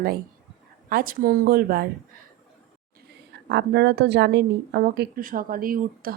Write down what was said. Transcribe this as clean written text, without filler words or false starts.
আজ মঙ্গলবার। আপনারা তো জানেনই আমাকে একটু সকালেই উঠতে।